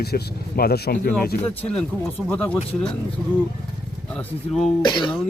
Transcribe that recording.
পুলিশের বাধার সম্মুখীন হয়েছিল। অফিসার ছিলেন, খুব অসভ্যতা করছিলেন, শুধু শিশিরবাবু কেন।